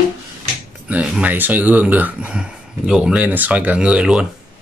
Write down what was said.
Đấy, máy soi gương được, nhổm lên là soi cả người luôn.